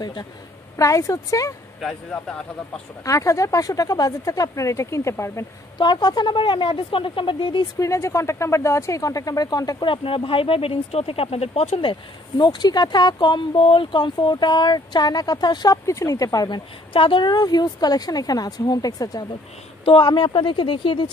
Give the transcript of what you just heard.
এটা প্রাইস হচ্ছে 8500 টাকা। 8500 টাকা বাজেট থাকলে আপনারা এটা কিনতে পারবেন। তো আর কথা না বাড়িয়ে আমি address contact number দিয়ে দিই। স্ক্রিনে যে কন্ট্যাক্ট নাম্বার দেওয়া আছে এই কন্ট্যাক্ট নাম্বারে কন্ট্যাক্ট করে আপনারা ভাই ভাই বেডিং স্টোর থেকে আপনাদের পছন্দের নকশি কাঁথা, কম্বল, কমফোর্টার, চায়না কাঁথা সব কিছু নিতে পারবেন। চাদরেরও হিউজ কালেকশন এখানে আছে, হোমটেক্সের চাদর। তো আমি আপনাদেরকে দেখিয়ে দিচ্ছি।